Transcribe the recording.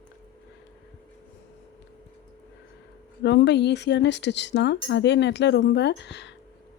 ரொம்ப ஈஸியான ஸ்டிச் தான். அதே நேரத்தில் ரொம்ப